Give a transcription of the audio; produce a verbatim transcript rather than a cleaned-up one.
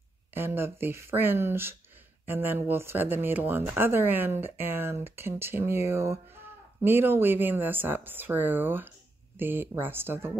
end of the fringe, and then we'll thread the needle on the other end and continue needle weaving this up through the rest of the